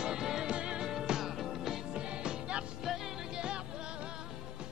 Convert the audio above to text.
Let's stay together.